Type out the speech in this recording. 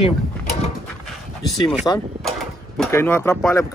De cima, sabe? Porque aí não atrapalha, porque